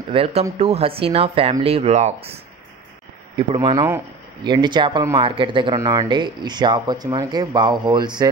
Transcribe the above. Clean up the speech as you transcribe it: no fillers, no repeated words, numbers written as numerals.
Welcome to Haseena family vlogs. ఇప్పుడు మనం ఎండు చేపల మార్కెట్ దగ్గర ఉన్నామండి. ఈ షాప్ వచ్చి మనకి బాగా హోల్సేల్.